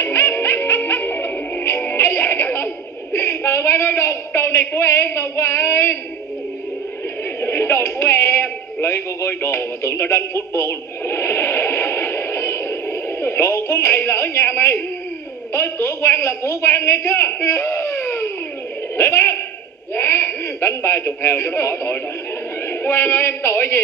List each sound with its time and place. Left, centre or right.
0.0 s music: left
7.3 s a sound: left
8.8 s radio: left
13.2 s a woman's voice: left
17.4 s baby cry: left
18.9 s a man's voice: left